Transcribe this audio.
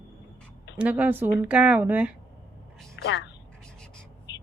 แล้วก็09ด้วย จ้ะ